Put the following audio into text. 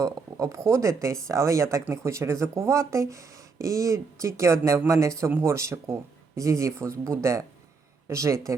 обходитись, але я так не хочу ризикувати. І тільки одне, в мене в цьому горщику зізіфус буде жити.